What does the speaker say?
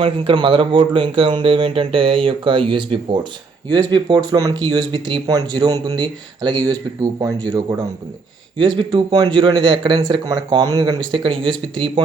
మనకి ఇక్కడ మదర్ బోర్డ్లో ఇంకా ఉండేవి ఏంటంటే ఈ యొక్క USB ports. USB పోర్ట్స్లో మనకి USB 3.0 ఉంటుంది, అలాగే USB 2.0 కూడా ఉంటుంది. USB 2.0 అనేది ఎక్కడైనా సరే మనకు కామన్గా కనిపిస్తే, ఇక్కడ USB 3.